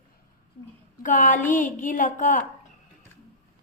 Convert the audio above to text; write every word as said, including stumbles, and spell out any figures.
గాలి గిలక.